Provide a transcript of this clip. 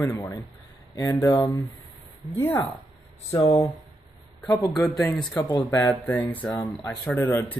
In the morning. And yeah, so couple good things, couple of bad things. I started a